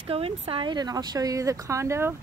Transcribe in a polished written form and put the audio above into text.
Go inside and I'll show you the condo.